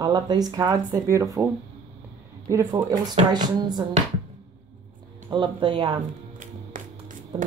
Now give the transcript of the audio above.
I love these cards. They're beautiful. Beautiful illustrations, and I love the